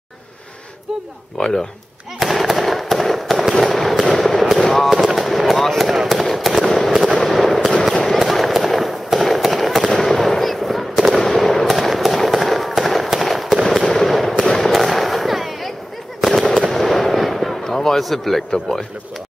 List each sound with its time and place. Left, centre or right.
1.4 s speech: centre
2.1 s fireworks: centre
17.6 s a sound: centre
18.0 s a man's voice: centre